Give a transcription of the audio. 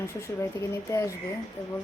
শ্বশুর বাড়ি থেকে নিতে আসবে। তো।